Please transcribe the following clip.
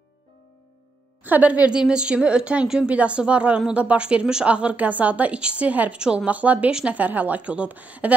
Xəbər verdiyimiz kimi, ötən gün Biləsuvar rayonunda baş vermiş ağır qəzada ikisi hərbçi olmaqla 5 nəfər həlak olub. Və